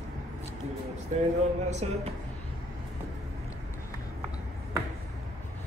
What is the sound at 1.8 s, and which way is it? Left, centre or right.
Speech, right.